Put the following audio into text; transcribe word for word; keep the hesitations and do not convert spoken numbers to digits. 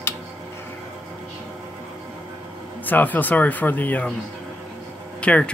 So I feel sorry for the um, character.